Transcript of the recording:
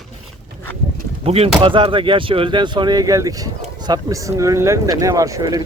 Bugün pazarda gerçi öğleden sonraya geldik. Satmışsın ürünlerini de ne var şöyle bir